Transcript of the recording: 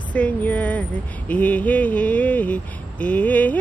Seigneur.